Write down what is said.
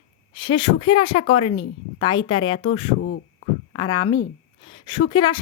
সে সুখের আশা করেনি, তাই তার এত সুখ। আর আমি সুখের আশা।